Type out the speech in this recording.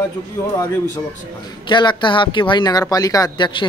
चुकी है और आगे भी सबक सिखाएगी। क्या लगता है आपके भाई नगर पालिका अध्यक्ष?